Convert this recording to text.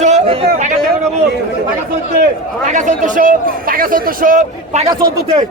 টাকা 13 নেবো, টাকা 14, টাকা 1400, টাকা 1400, টাকা 14-তে।